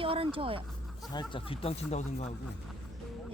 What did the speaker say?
오른쪽. 살짝 뒷땅 친다고 생각하고.